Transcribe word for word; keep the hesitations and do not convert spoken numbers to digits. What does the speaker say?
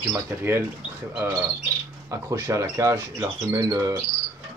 Du matériel euh, accroché à la cage et la femelle euh,